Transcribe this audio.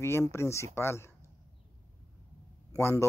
Bien principal. Cuando